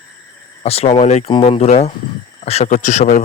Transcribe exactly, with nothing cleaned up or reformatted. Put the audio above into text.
আসসালামু আলাইকুম বন্ধুরা, আশা করছি সবাই।